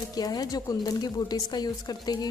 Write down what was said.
किया है जो कुंदन की बूटीज का यूज करते ही।